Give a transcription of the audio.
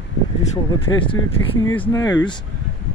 This one appears to be picking his nose.